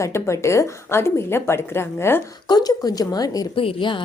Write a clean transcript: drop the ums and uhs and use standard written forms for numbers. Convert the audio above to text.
கட்டுப்பட்டு அது மேல படுக்கிறாங்க. கொஞ்சம் கொஞ்சமா நெருப்பு எரிய.